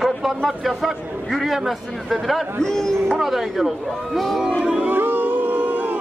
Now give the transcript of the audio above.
Toplanmak yasak, yürüyemezsiniz dediler. Buna da engel oldular.